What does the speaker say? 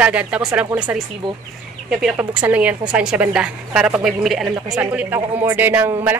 Agad. Tapos alam ko na sa resibo. Yung pinapabuksan lang yan kung saan siya banda. Para pag may bumili, alam na kung saan. Ulit ako umorder ng malaki.